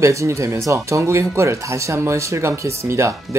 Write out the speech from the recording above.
매진이 되면서 정국의 효과를 다시 한번 실감케 했습니다.